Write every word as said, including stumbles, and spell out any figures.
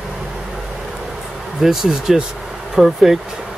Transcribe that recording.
This is just perfect.